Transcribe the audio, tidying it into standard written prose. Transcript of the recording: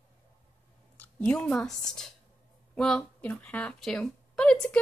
You must. Well, you don't have to, but it's a good